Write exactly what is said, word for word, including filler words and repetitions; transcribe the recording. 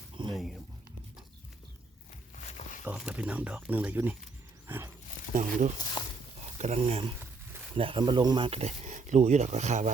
นี่ครับ ออกแล้วพี่น้องดอกหนึ่งเลยอยู่นี่ อ่ะน้องดู กำลังงาม แล้วมันมาลงมาก็ได้รู้อยู่ดอกราคาว่า